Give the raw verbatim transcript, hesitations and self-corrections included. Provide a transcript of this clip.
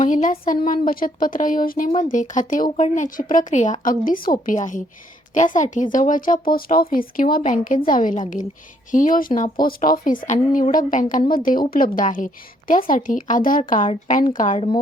महिला सन्मान बचत पत्र योजनेमध्ये खाते उघडण्याची प्रक्रिया अगदी सोपी आहे. त्यासाठी जवळच्या पोस्ट ऑफिस किंवा बँकेत जावे लागेल. ही योजना पोस्ट ऑफिस आणि निवडक बँकांमध्ये उपलब्ध आहे. त्यासाठी आधार card, pan card.